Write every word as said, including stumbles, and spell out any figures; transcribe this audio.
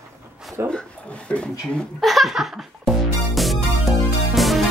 So? Bit cheap.